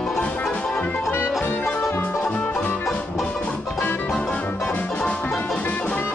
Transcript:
(no speech)